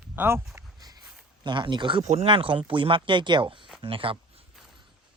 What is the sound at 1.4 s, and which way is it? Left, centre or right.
Speech, right.